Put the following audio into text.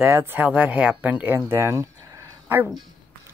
That's how that happened. And then I